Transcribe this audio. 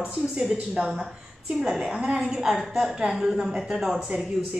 Use ചെയ്തിട്ടുണ്ടാവുന്ന. Simple അല്ലേ? അങ്ങനെയാണെങ്കിൽ അടുത്ത ട്രയാങ്കിളിൽ നമ്മൾ എത്ര ഡോട്ട്സ് ആയിരിക്കും യൂസ്.